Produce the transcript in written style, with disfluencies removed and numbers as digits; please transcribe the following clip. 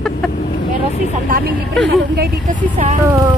Pero sis, ang daming libre malunggay dito, sis, ha. Oo.